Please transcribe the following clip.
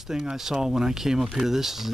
Thing I saw when I came up here, this is